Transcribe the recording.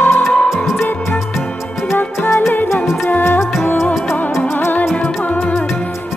যেথা রাখাল রাজা গোপাল আমার।